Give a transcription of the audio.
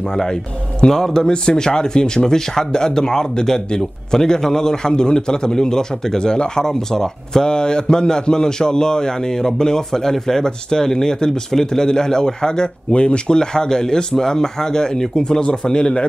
مع لعيبة. النهارده ميسي مش عارف يمشي، مفيش حد قدم عرض جد له، فنيجي إحنا النهارده نقول حمدو الهوني ب 3 مليون دولار شرط جزاء، لا حرام بصراحة. فأتمنى ان شاء الله يعني ربنا يوفق الأهلي في لعيبة تستاهل ان هي تلبس فانيله النادي الأهلي أول حاجة، ومش كل حاجة الاسم، اهم حاجة ان يكون في نظره فنية للاعيب.